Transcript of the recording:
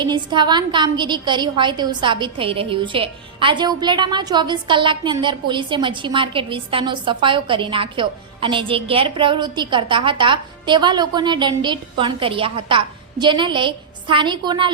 નિષ્ઠાવાન કામગીરી કરી હોય તેવું સાબિત થઈ રહ્યું છે. આજે ઉપલેટામાં 24 કલાકની અંદર પોલીસે મચ્છી માર્કેટ વિસ્તારનો સફાયો કરી નાખ્યો અને જે ગેરપ્રવૃત્તિ કરતા હતા તેવા લોકોને દંડિત પણ કર્યા હતા, જેને લઈ સ્થાનિકોના.